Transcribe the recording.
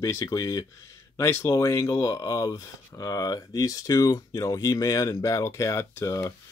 Basically, nice low angle of these two, you know, He-Man and Battlecat.